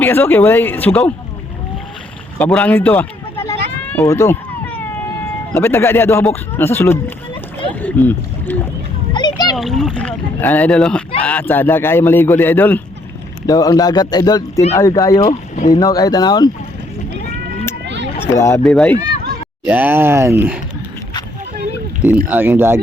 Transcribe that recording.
Pikas okay, walay sugaw. Paburangin dito ah. Oh, ito. Lapit taga diha duha box nasa sulod. Ano idol oh. Ah, sada kayo maligo di idol. Daw ang dagat idol, tinaw kayo. Linaw kayo tanawon. Grabe bay. Yan. Tinaw ang dagat.